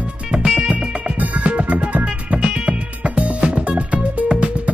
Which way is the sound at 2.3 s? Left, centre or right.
Right.